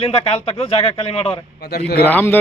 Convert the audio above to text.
ಇಲ್ಲಿಂದ ಕಾಲ್ ತೆಗೆದು ಜಾಗ ಖಾಲಿ ಮಾಡೋರೆ. ಈ ಗ್ರಾಮದ.